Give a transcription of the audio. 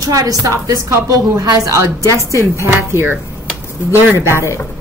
Try to stop this couple who has a destined path here. Learn about it.